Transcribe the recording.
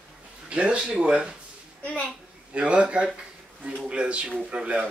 Гледаш ли го, е? Не. Ела, как не го гледаш и го управляваш?